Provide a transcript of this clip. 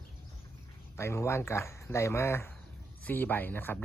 ไปเมื่อวานก็ได้มา4ใบนะครับ